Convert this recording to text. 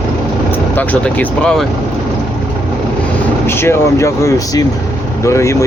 Так що такі справи. Щиро вам дякую всім, дорогі мої.